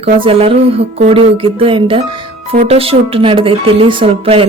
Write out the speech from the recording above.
Because ಎಲ್ಲರೂ ಕೂಡಿ ಹೋಗಿದ್ದು. And photo shoot ನಡೆದೈತಿ ಇಲ್ಲಿ ಸ್ವಲ್ಪ.